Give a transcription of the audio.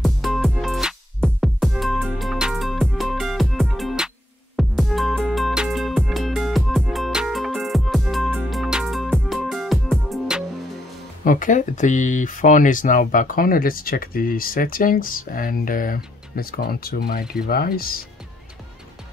Okay, the phone is now back on. Let's check the settings and let's go onto my device.